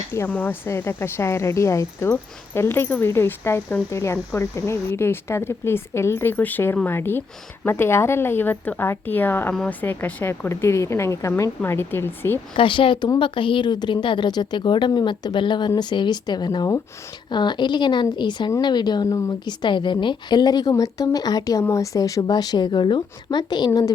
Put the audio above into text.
ಆಟಿ ಅಮಾವಾಸ್ಯೆಯ ಕಷಾಯ ರೆಡಿ ಆಯಿತು. ಎಲ್ರಿಗೂ ವಿಡಿಯೋ ಇಷ್ಟ ಆಯಿತು ಅಂತೇಳಿ ಅಂದ್ಕೊಳ್ತೇನೆ. ವಿಡಿಯೋ ಇಷ್ಟ ಆದರೆ ಪ್ಲೀಸ್ ಎಲ್ರಿಗೂ ಶೇರ್ ಮಾಡಿ. ಮತ್ತು ಯಾರೆಲ್ಲ ಇವತ್ತು ಆಟಿಯ ಅಮಾವಾಸ್ಯೆಯ ಕಷಾಯ ಕುಡ್ದಿದ್ದೀರಿ, ನನಗೆ ಕಮೆಂಟ್ ಮಾಡಿ ತಿಳಿಸಿ. ಕಷಾಯ ತುಂಬ ಕಹಿ ಇರುವುದರಿಂದ ಅದರ ಜೊತೆ ಗೋಡಂಬಿ ಮತ್ತು ಬೆಲ್ಲವನ್ನು ಸೇವಿಸ್ತೇವೆ ನಾವು. ಇಲ್ಲಿಗೆ ನಾನು ಈ ಸಣ್ಣ ವಿಡಿಯೋವನ್ನು ಮುಗಿಸ್ತಾ ಇದ್ದೇನೆ. ಎಲ್ಲರಿಗೂ ಮತ್ತೊಮ್ಮೆ ಆಟಿ ಅಮಾವಾಸ್ಯೆಯ ಶುಭಾಶಯಗಳು. ಮತ್ತು ಇನ್ನೊಂದು.